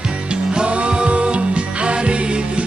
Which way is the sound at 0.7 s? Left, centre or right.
Right.